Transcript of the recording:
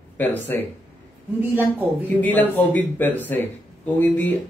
Per se. Hindi lang COVID. Hindi lang COVID per se. Kung hindi.